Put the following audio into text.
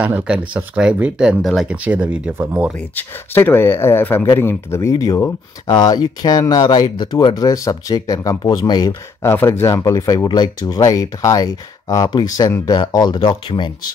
Channel, kindly subscribe it and like and share the video for more reach. Straight away, if I'm getting into the video, you can write the to address, subject and compose mail. For example, if I would like to write hi, please send all the documents.